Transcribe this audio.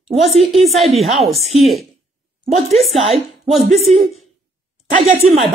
Was inside the house here. But this guy was busy targeting my.